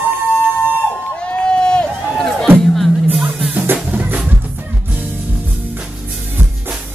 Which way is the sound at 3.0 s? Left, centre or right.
Right.